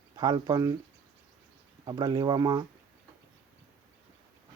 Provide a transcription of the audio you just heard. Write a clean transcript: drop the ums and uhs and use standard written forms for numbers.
ફાલ પણ આપણા લેવામાં.